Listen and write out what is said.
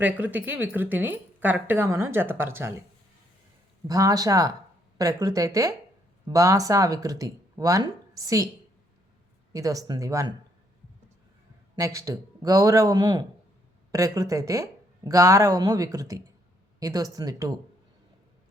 ప్రకృతికి వికృతిని కరెక్ట్గా మనం జతపరచాలి. భాష ప్రకృతి అయితే భాషా వికృతి 1C ఇది వస్తుంది 1. నెక్స్ట్ గౌరవము ప్రకృతి అయితే గారవము వికృతి ఇది వస్తుంది 2.